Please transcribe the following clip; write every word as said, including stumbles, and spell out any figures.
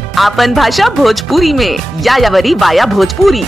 आपन भाषा भोजपुरी में यायावरी वाया भोजपुरी।